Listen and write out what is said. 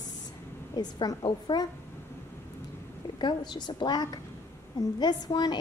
Is from Ofra. Here we go, it's just a black. And this one